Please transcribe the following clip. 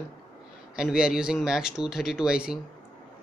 And we are using Max 232 IC.